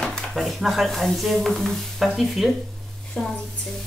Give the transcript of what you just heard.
Weil ich mache einen sehr guten, was, wie viel? 75.